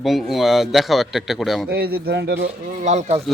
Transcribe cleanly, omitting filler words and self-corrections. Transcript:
এবং দেখাও একটা একটা করে আমাদের। এই যে ধরেন এটা লাল কাজলা।